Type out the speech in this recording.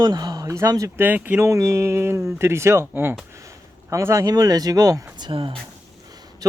20, 30대 귀농인들이죠. 항상 힘을 내시고, 자.